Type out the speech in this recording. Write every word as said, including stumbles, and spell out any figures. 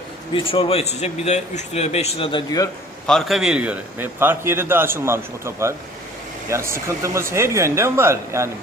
Bir çorba içecek, bir de üç lira beş lira da diyor parka veriyor. Ve park yeri de açılmamış, otopark. Yani sıkıntımız her yönden var. Yani.